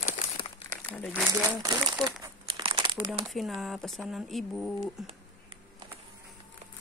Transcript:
Ada juga kerupuk udang Vina pesanan ibu.